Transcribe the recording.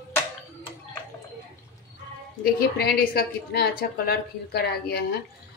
देखिए फ्रेंड, इसका कितना अच्छा कलर खिल कर आ गया है।